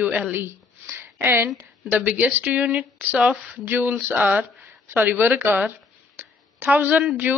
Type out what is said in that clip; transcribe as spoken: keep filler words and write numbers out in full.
U L E. And the biggest units of joules are, sorry, work are thousand joule.